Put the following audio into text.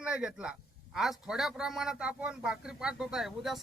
घेतला. आज थोड्या प्रमाणात आपण भाकरी पाठवत आहे, उद्या.